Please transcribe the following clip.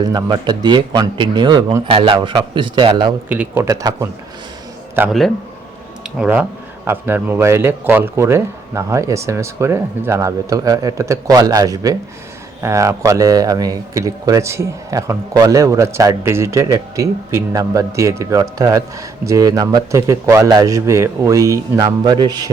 নাম্বারটা দিয়ে কন্টিনিউ এবং অ্যালাউ, সব কিছুতে অ্যালাউ ক্লিক করতে থাকুন। তাহলে ওরা আপনার মোবাইলে কল করে না হয় SMS করে জানাবে। তো এটাতে কল আসবে, কলে আমি ক্লিক করেছি। এখন কলে ওরা 4 ডিজিটের একটি পিন নাম্বার দিয়ে দিবে, অর্থাৎ যে নাম্বার থেকে কল আসবে ওই নাম্বারের।